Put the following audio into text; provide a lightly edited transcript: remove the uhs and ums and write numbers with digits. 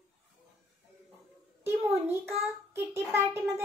ती मोनिका किटी पार्टीमध्ये.